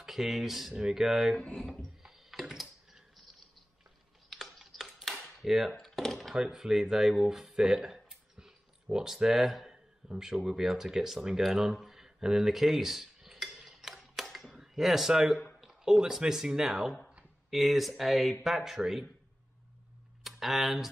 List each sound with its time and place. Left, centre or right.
0.0 s speech: centre
1.4 s speech: left
2.0 s a sound: centre
4.3 s typing: centre
5.2 s a sound: centre
6.3 s speech: centre
13.5 s tick-tock: centre
14.2 s a sound: centre
15.6 s speech: centre
20.2 s speech: centre